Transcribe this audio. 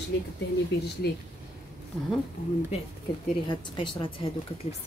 رجليك دهني به رجليك. ومن بعد كديري هاد التقيشرات هادو كتلبسي.